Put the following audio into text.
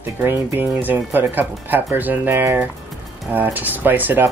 The green beans, and we put a couple peppers in there to spice it up.